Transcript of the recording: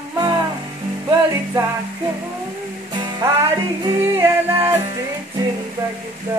Mama beritakan hari hianati cinta kita.